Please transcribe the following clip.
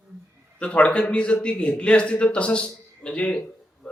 तर थोडक्यात मी जर ती घेतली असती तर तसंच म्हणजे.